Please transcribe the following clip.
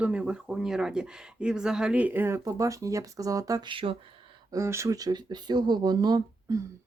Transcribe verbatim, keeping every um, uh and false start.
Домі, в Верховній Раді. І взагалі е, по башні я б сказала так, що е, швидше всього воно.